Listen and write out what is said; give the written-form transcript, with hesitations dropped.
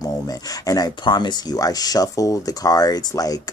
Moment. And I promise you, I shuffle the cards like